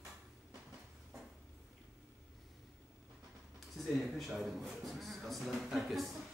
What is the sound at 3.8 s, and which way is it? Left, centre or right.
Speech, centre.